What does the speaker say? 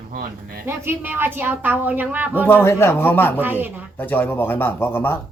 ຮ້ອນຫັ້ນແຫຼະ. ແນວຄິດແມ່ວ່າຊິເອົາເຕົາເອົາຫຍັງມາ มึงพอเฮ็ดแล้วเฮาม้างหมดนี่ ตาจอยมาบอกให้ม้าง พอก็ม้าง